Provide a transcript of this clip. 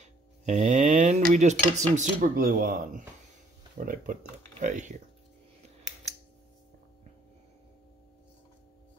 And we just put some super glue on. Where'd I put that? Right here.